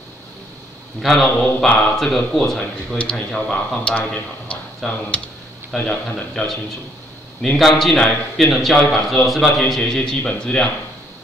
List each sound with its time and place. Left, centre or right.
1.0 s a man's voice: centre
3.8 s speech: centre
5.7 s a man's voice: centre